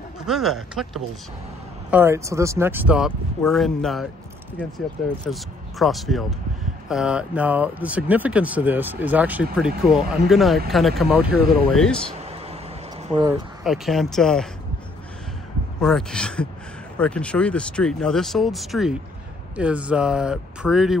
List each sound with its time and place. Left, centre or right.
0.3 s speech: centre
13.1 s speech: centre
13.7 s speech: centre
15.8 s speech: centre